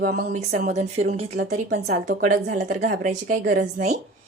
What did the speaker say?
किंवा मग मिक्सरमधून फिरून घेतला तरी पण चालतो. कडक झाला तर घाबरायची काही गरज नाही.